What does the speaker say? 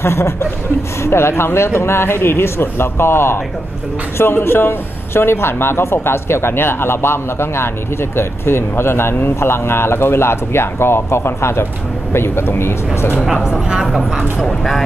อยากจะทำเรื่องตรงหน้าให้ดีที่สุด แล้วก็ ช่วงที่ผ่านมาก็โฟกัสเกี่ยวกับเนี่ยแหละอัลบั้มแล้วก็งานนี้ที่จะเกิดขึ้น เพราะฉะนั้นพลังงานแล้วก็เวลาทุกอย่างก็ค่อนข้างจะไปอยู่กับตรงนี้ ปรับสภาพกับความโสดได้